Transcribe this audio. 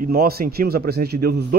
E nós sentimos a presença de Deus nos dois.